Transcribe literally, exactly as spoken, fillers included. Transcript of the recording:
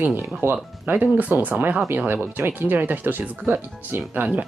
次に、魔法カード。ライトニングストーンさんまい、ハーピーの羽をいちまい、禁じられたひとしずくがいち、あ、にまい。